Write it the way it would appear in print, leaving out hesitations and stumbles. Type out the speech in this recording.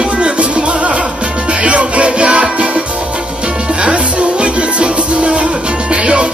Ɛyɛ ɔpɛgya. Ɛsi wo yɛ tintina. Ɛyɛ.